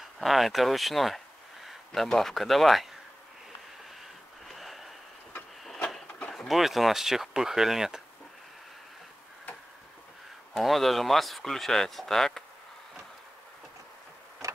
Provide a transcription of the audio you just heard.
А, это ручной добавка. Давай. Будет у нас чихпых или нет? О, даже масса включается. Так.